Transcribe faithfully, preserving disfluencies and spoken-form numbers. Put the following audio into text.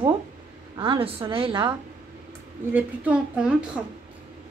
Hein, le soleil là, il est plutôt en contre.